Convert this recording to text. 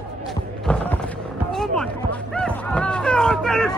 Oh my God!